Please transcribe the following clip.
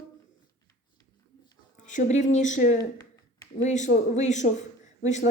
Щоб рівніше вийшла.